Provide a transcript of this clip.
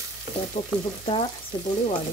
Daqui a pouquinho vou botar a cebola e o alho.